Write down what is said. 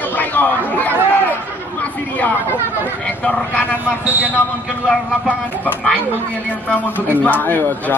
Play on masih dia sektor kanan maksudnya, namun keluar lapangan pemain mungil yang namun begitu. Enak ya.